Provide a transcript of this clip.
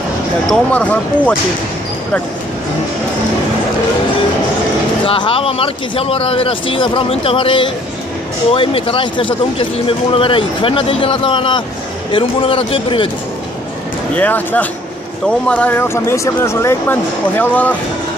Þegar dómarar fara að búa til reglur. Það hafa margir þjálfarar verið að stíga fram undanfarið og einmitt rætt þessa dómgæslu sem er búin að vera í kvennadeildinni allavega. Er hún búin að vera döpur í vetur? Ég ætla, dómarar eru alltaf misjafnir eins og leikmenn og þjálfarar.